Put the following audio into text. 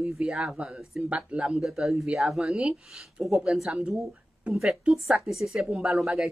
Rive avan l. Si m pa t la, m gentan rive avan ni. Ou konprann sa m di w? Pou m fè tout sa k nesesè pou m ba l yon bagay.